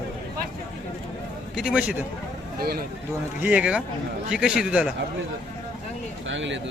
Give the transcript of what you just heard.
किती म्हशी तर? दोन. दोन आहेत. ही एक आहे का? ही कशी दुधाला? चांगले.